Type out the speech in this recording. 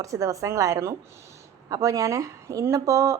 കുറച്ച് ദിവസങ്ങളായിരുന്നു. അപ്പോൾ ഞാൻ ഇന്നിപ്പോൾ